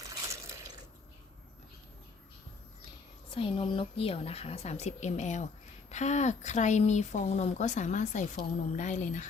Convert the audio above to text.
ใส่นมนกเหยี่ยวนะคะ 30 ml ถ้าใครมีฟองนมก็สามารถใส่ฟองนมได้เลยนะคะ